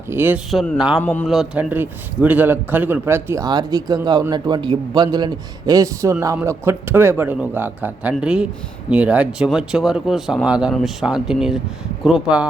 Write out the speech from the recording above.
యేసు నామంలో తండ్రి విడుదల కలుగును. ప్రతి ఆర్థికంగా ఉన్నటువంటి ఇబ్బందులని యేసు నామంలో కొట్టివేయబడును గాక. తండ్రి, నీ రాజ్యం వచ్చే వరకు సమాధానం, శాంతిని, కృప.